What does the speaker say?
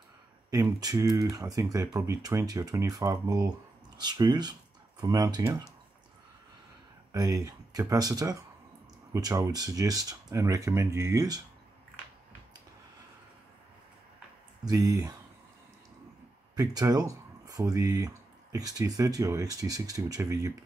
M2, I think they're probably 20 or 25 mil screws for mounting it, a capacitor, which I would suggest and recommend you use, the pigtail for the XT30 or XT60, whichever you